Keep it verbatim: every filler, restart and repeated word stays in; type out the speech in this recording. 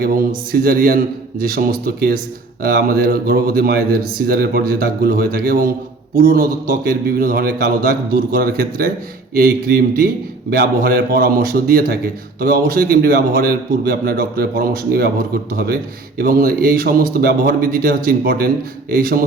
এবং সিজারিয়ান যে সমস্ত কেস, আমাদের গর্ভবতী মায়েদের সিজারের পর যে দাগগুলো হয়ে থাকে এবং পুরনো ত্বকের বিভিন্ন ধরনের কালো দাগ দূর করার ক্ষেত্রে এই ক্রিমটি ব্যবহারের পরামর্শ দিয়ে থাকে। তবে অবশ্যই ক্রিমটি ব্যবহারের পূর্বে আপনার ডক্টরের পরামর্শ নিয়ে ব্যবহার করতে হবে এবং এই সমস্ত ব্যবহার বিধিটা হচ্ছে ইম্পর্টেন্ট। এই সমস্ত।